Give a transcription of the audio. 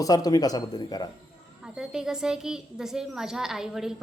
संसार तुम्ही कशा पद्धतीने कराल? आता ते कसं आहे की जसे माझ्या आईवडील.